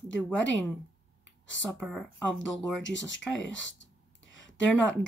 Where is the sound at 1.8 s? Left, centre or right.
Centre.